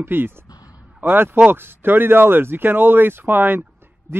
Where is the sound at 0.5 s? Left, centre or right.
Left.